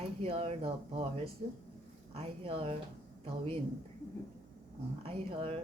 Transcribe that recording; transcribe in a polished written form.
I hear the birds. I hear the wind. I hear.